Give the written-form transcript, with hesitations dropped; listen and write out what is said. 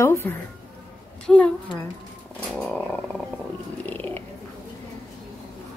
Clover. Clover. Oh, yeah.